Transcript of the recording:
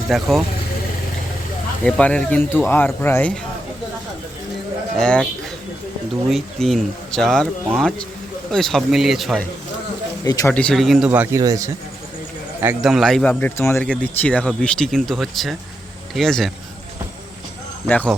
দেখো এপারের কিন্তু আর প্রায় 1 2 3 4 5, ওই সব মিলিয়ে 6, এই 6টি সিঁড়ি কিন্তু বাকি রয়েছে। একদম লাইভ আপডেট তোমাদেরকে দিচ্ছি। দেখো বৃষ্টি কিন্তু হচ্ছে, ঠিক আছে। দেখো।